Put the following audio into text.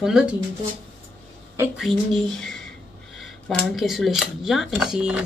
Fondotinta e quindi va anche sulle ciglia e si